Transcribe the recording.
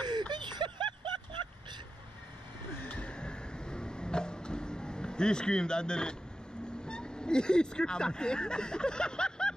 He screamed, I did it. He screamed, I did it.